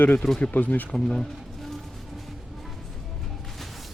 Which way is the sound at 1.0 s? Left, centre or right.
Centre.